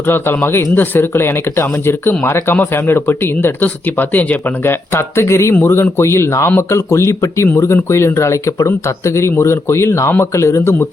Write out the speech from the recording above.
சுற்றுலா தலமாக இந்த செருக்கலை அணைக்கட்டு அமைஞ்சிருக்கு. மறக்காம ஃபேமிலியோட போயிட்டு இந்த இடத்த சுத்தி பார்த்து என்ஜாய் பண்ணுங்க. தத்தகிரி முருகன் கோயில் நாமக்கல் கொல்லிப்பட்டி முருகன் கோயில் என்று அழைக்கப்படும் தத்தகிரி முருகன் கோயில் நாமக்கல் இருந்து